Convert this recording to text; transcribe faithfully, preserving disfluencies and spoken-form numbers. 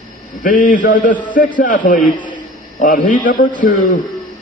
These are the six athletes of heat number two.